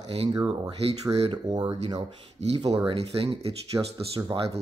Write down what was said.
Anger or hatred or, you know, evil or anything. It's just the survival.